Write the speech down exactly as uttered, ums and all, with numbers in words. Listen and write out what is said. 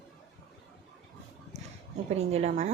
ఇప్పుడు ఇందులో మనం.